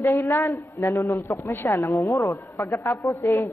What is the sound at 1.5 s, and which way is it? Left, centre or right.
Speech, left.